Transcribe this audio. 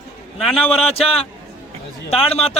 નાના વરાછા, તાડ માતા.